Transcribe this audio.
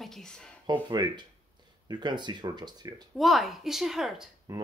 My keys. Hope, wait. You can't see her just yet. Why? Is she hurt? No.